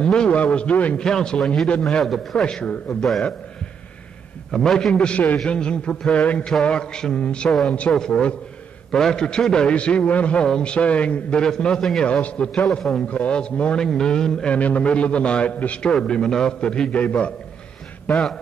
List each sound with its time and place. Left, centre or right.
0.0 s a man's voice: centre
0.9 s a man's voice: centre
2.0 s a man's voice: centre
2.4 s a man's voice: centre
4.5 s a man's voice: centre
12.1 s a man's voice: left
14.5 s a man's voice: left
15.9 s a man's voice: centre
18.1 s a man's voice: centre